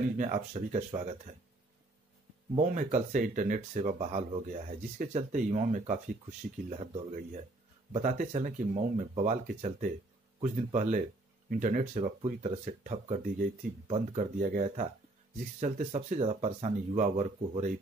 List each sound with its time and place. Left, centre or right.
0.2 s speech: right
2.5 s speech: right